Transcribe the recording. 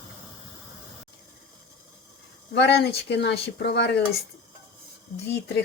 Варенички наші проварились 2-3.